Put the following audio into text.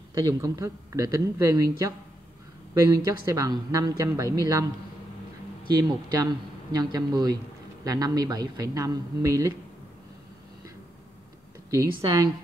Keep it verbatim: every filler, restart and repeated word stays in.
Ta dùng công thức để tính V nguyên chất. V nguyên chất sẽ bằng năm trăm bảy mươi lăm chia một trăm nhân cho mười là năm mươi bảy phẩy năm mi li lít. Chuyển sang.